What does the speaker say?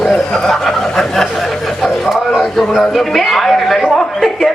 இனிமே.